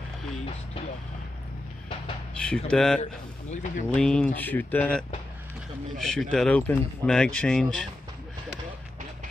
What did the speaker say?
Shoot that. Lean, shoot that. Shoot that open. Mag change.